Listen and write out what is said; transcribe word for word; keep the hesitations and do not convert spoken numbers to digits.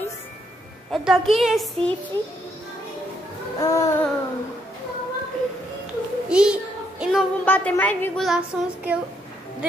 Eu tô aqui em Recife. Hum, e, e não vão bater mais vinculações que eu.